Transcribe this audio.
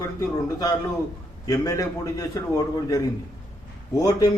2 సార్లు ఎమ్మెల్యే పోటీ చేశాడు, ఓటు కూడా జరిగింది. ఓటమి.